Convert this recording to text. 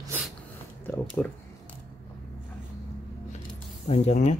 Kita ukur panjangnya.